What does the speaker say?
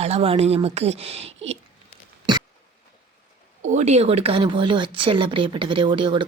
അളവാണ് നമുക്ക് ഓഡിയോ കൊടുക്കാൻ പോലും ഒച്ചല്ല പ്രിയപ്പെട്ടവരെ. ഓഡിയോ.